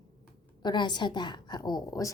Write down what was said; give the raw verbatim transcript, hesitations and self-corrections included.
ราชาดาบค่ะโอ้